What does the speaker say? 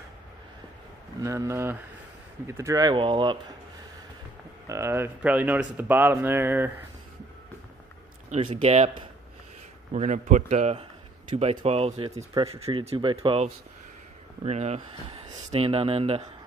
And then get the drywall up. You probably noticed at the bottom there, there's a gap. We're gonna put 2x12s. We got these pressure treated 2x12s. We're gonna stand on end.